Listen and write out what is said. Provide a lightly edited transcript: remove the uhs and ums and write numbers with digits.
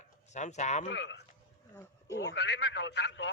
33 เออ โอ้ ก็เลยมาเข้า 32